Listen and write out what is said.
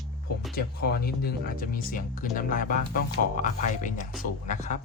ผมเจ็บคอนิดนึงอาจจะมีเสียงกลืนน้ำลายบ้างต้องขออภัยเป็นอย่างสูงนะครับ